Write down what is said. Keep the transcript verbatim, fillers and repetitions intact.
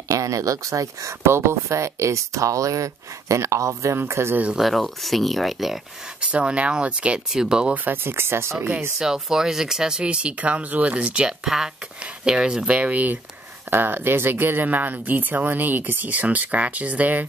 And it looks like Boba Fett is taller than all of them because there's a little thingy right there. So now let's get to Boba Fett's accessories. Okay, so for his accessories, he comes with his jetpack. There is very, uh, there's a good amount of detail in it. You can see some scratches there.